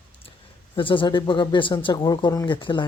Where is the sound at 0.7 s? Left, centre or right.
Left.